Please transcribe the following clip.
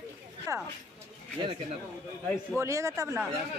ये ना कितना? बोलिएगा तब ना।